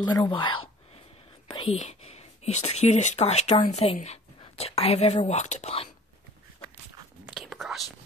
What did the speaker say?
A little while. But he's the cutest gosh darn thing I have ever walked upon. Came across.